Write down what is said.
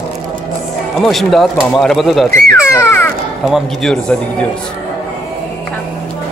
Ama şimdi dağıtma ama arabada dağıtabilirsin artık. Tamam gidiyoruz, hadi gidiyoruz.